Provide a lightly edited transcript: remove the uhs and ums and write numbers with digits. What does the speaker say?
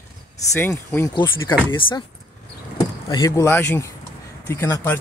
Sem o encosto de cabeça. A regulagem fica na parte